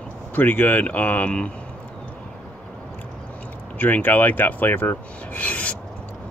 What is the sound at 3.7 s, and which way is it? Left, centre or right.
Rub, left.